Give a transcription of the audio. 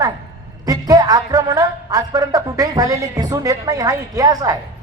नाही. तितके आक्रमण आजपर्यंत कुठेही झालेली दिसून येत नाही. हा इतिहास आहे.